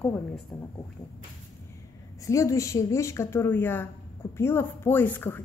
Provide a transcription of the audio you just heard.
Места на кухне. Следующая вещь, которую я купила в поисках.